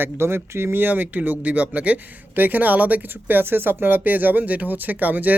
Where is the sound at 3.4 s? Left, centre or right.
Right.